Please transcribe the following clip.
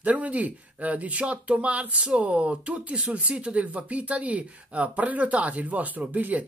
Da lunedì 18 marzo tutti sul sito del Vapitaly, prenotate il vostro biglietto.